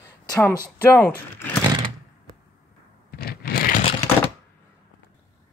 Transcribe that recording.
Thomas, don't!